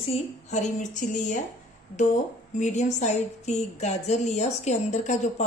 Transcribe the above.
हरी मिर्ची ली है, 2 medium size की गाजर लिया, उसके अंदर का जो